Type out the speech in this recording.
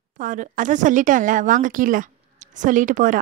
பாரு, அதான் சொல்லிட்டேன்ல, வாங்க கீழே சொல்லிட்டு போகிறா.